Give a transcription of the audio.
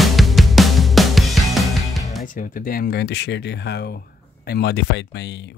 Alright, so today I'm going to share to you how I modified my